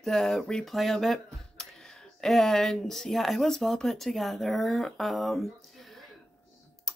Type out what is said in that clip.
The replay of it. And yeah, it was well put together.